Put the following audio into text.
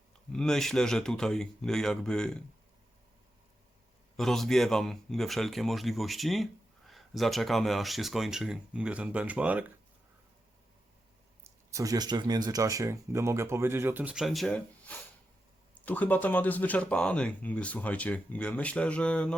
Myślę, że tutaj jakby rozwiewam wszelkie możliwości. Zaczekamy, aż się skończy ten benchmark. Coś jeszcze w międzyczasie mogę powiedzieć o tym sprzęcie? Tu chyba temat jest wyczerpany, słuchajcie. Myślę, że no.